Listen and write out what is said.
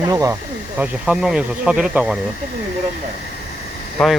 동료가 다시 한농에서 사드렸다고 하네요. 다행히.